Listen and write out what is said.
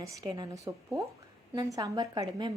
ಅಷ್ಟೇ ನಾನು ಸೊಪ್ಪು. ನಾನು ಸಾಂಬಾರು ಕಡಿಮೆ.